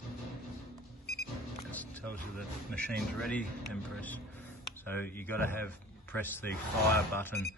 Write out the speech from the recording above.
It tells you that the machine's ready, and press. So you got to have press the fire button.